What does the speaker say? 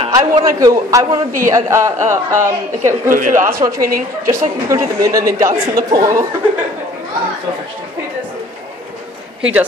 I want to go. I want to be at go through astronaut training just so I can go to the moon and then dance in the pool. Who doesn't? Who doesn't?